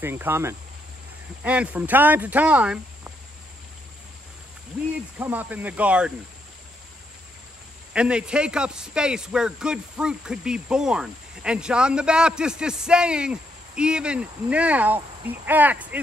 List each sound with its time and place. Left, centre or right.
0.0 s speech: centre
5.2 s speech: centre
7.9 s a man's voice: centre